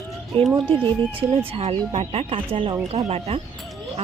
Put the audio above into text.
এর মধ্যে দিয়ে দিচ্ছিল ঝাল বাটা, কাঁচা লঙ্কা বাটা।